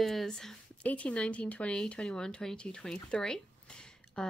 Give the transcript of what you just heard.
18, 19, 20, 21, 22, 23.